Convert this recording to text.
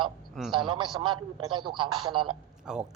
แต่เราไม่สามารถที่จะไปได้ทุกครั้งแค่นั้นแหละ โอ